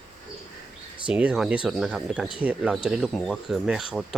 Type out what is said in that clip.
สิ่งที่สำคัญที่สุดนะครับในการที่เราจะได้ลูกหมูก็คือแม่เขาต้อง